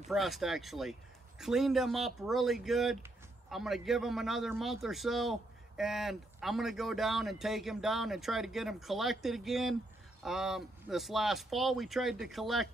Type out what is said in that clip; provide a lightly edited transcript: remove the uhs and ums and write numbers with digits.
Impressed, actually. Cleaned him up really good. I'm gonna give him another month or so, and I'm gonna go down and take him down and try to get him collected again. This last fall we tried to collect